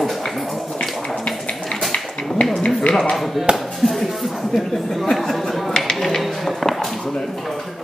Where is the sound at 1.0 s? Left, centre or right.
Centre.